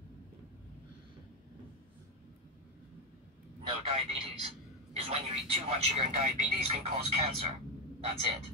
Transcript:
No, diabetes is when you eat too much sugar and diabetes can cause cancer. That's it.